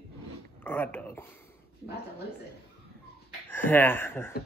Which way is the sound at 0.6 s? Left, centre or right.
Centre.